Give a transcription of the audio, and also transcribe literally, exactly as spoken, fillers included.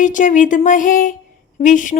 च विद्महे विष्णु.